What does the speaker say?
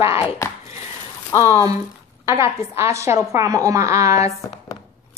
Right. I got this eyeshadow primer on my eyes.